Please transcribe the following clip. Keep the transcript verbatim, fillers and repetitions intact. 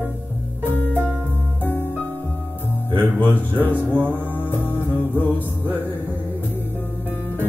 It was just one of those things.